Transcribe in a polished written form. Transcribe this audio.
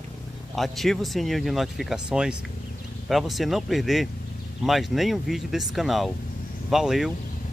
Ative o sininho de notificações para você não perder mais nenhum vídeo desse canal. Valeu!